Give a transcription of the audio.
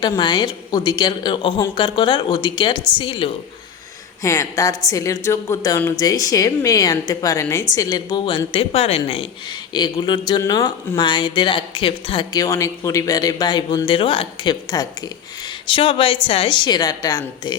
মায়ের অধিকার, অহংকার করার অধিকার ছিল। হ্যাঁ, তার ছেলের যোগ্যতা অনুযায়ী সে মেয়ে আনতে পারে নাই, ছেলের বউ আনতে পারে নাই। এগুলোর জন্য মায়েদের আক্ষেপ থাকে, অনেক পরিবারে ভাই বোনদেরও আক্ষেপ থাকে। সবাই চায় সেরাটা আনতে।